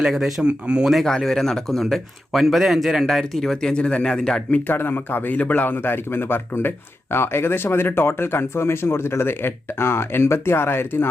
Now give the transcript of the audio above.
ഏകദേശം 3:15 വരെ നടക്കുന്നുണ്ട്. 9/5/2025-ന് തന്നെ അതിന്റെ അഡ്മിറ്റ് കാർഡ് നമുക്ക് അവൈലബിൾ ആവുന്നതായിരിക്കുമെന്ന് പറഞ്ഞിട്ടുണ്ട്. ഏകദേശം അതിന്റെ ടോട്ടൽ കൺഫർമേഷൻ കൊടുത്തിട്ടുള്ളത് 86,400.